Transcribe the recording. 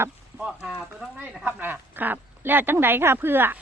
คอกหาตัวทั้งในนะครับนะ ครับ แล้วจังใดค่ะเพื่อ